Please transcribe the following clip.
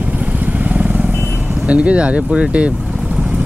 इनकी जा रही है पूरी टीम।